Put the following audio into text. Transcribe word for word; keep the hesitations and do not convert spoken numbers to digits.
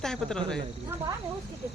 आहे पत्रावर आहे. थांबा, मी उचलते.